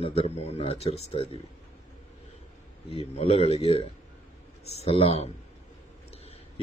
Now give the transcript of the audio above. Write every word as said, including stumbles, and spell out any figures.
ಧರ್ಮವನ್ನು ಆಚರಿಸ್ತಾ ಇದ್ದೀವಿ. ಈ ಮೊಲಗಳಿಗೆ ಸಲಾಂ.